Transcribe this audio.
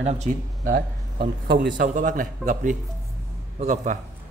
59. Đấy, còn không thì xong các bác này gập đi, có gập vào.